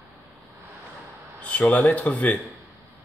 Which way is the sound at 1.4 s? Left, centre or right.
Left.